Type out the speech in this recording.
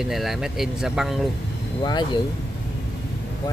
Này là made in Japan luôn, quá dữ. Quá.